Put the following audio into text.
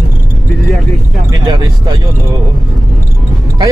Bilyarista. Bilyarista yun, oo.